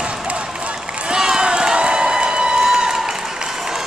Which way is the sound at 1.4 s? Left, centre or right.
Right.